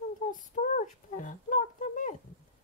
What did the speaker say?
Into a storage bin and lock them in.